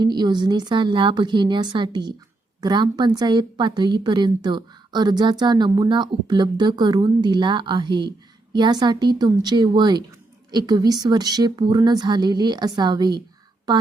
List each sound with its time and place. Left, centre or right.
0.0 s a woman's voice: centre